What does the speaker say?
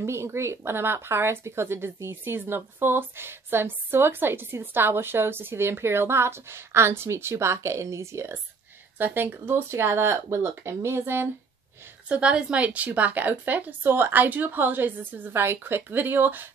Meet and greet when I'm at Paris, because it is the season of the Force. So I'm so excited to see the Star Wars shows, to see the Imperial March, and to meet Chewbacca in these years. So I think those together will look amazing. So that is my Chewbacca outfit. So I do apologise, this was a very quick video.